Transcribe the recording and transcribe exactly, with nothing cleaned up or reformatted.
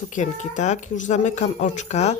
Sukienki, tak? Już zamykam oczka.